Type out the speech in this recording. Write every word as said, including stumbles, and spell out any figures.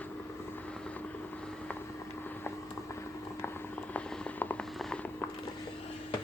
(no speech)